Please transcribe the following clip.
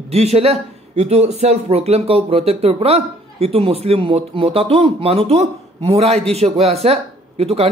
Disele etu self proclaim cow protector pra etu Muslim mota tu, manu tu morai dishe koi ase. Etu karne.